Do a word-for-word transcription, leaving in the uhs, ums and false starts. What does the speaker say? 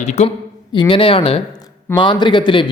ഇങ്ങനെയാണ് മാന്ത്രികത്തിലെ.